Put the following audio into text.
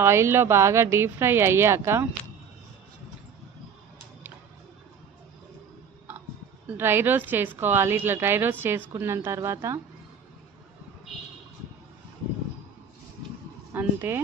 ఆయిల్లో బాగా deep fry అయ్యాక డ్రై రోస్ట్ చేసుకోవాలి. ఇట్లా డ్రై రోస్ట్ చేసుకున్న తర్వాత అంతే.